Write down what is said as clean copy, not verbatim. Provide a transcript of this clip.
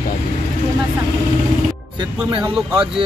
सेतपुर में हम लोग आज